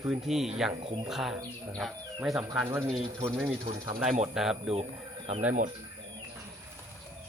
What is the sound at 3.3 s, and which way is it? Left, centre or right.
Speech, right.